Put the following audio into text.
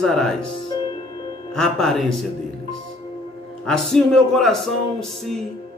A aparência deles. Assim o meu coração se